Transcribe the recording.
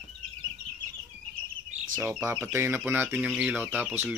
So papatayin na po natin yung ilaw tapos.